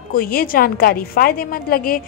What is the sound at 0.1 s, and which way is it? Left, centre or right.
A woman's voice, left.